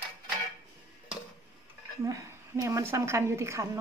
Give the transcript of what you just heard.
นะ เนี่ยมันสำคัญอยู่ที่ขันเนาะ